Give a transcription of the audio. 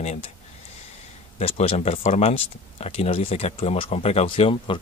Después en Performance, aquí nos dice que actuemos con precaución.